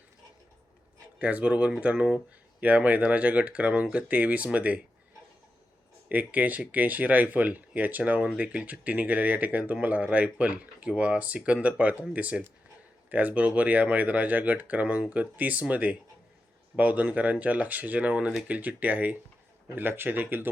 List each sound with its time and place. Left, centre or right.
1.2 s speech: right
6.1 s speech: right